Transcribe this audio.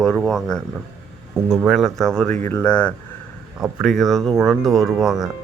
வருவாங்க. உங்கள் மேலே தவறு இல்லை அப்படிங்கிறத வந்து உணர்ந்து வருவாங்க.